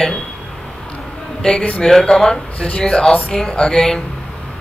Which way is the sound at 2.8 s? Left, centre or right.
Centre.